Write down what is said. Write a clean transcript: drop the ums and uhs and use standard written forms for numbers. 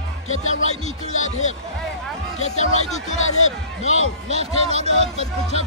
Get that right knee through that hip. Get that right knee through that hip. No, left hand underhook, but protect.